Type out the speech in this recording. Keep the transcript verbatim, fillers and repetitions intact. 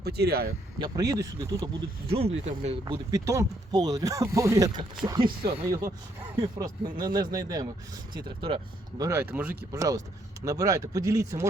Потеряю. Я приїду сюди, тут будуть джунглі, там, блядь, буде питон повзати по ветках, і все, ми його просто не, не знайдемо. Ці трактора. Набирайте, мужики, пожалуйста, набирайте, поділіться, може.